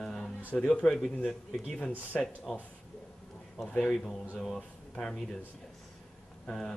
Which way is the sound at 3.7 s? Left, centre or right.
Centre.